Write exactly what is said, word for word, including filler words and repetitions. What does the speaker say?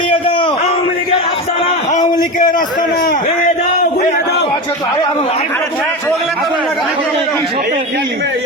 দাও। আওয়ামী লীগের আস্তানা। আওয়ামী লীগের আস্তানা। ভেঙে দাও, গুড়িয়ে দাও। আগুন লাগা।